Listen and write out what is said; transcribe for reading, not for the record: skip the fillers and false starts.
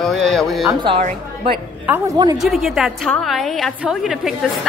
Oh, yeah, we here. I'm sorry, but I was wanted you to get that tie. I told you to pick the style.